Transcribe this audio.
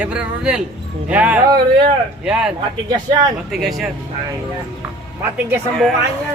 Siyempre, Ronel. Yan. Oh, real. Yan. Matigas yan. Matigas yan. Ay, matigas ang mukha niya.